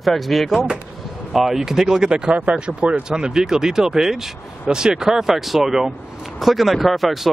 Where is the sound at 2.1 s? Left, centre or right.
Right.